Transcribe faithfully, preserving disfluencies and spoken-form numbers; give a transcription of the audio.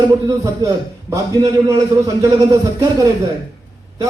मूर्तीचा सत्कार, बागदिना निवडून आलेल्या सर्व संचालकांचा सत्कार करायचा आहे. त्या.